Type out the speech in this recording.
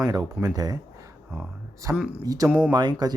이라고 보면 돼. 2.5 mine까지.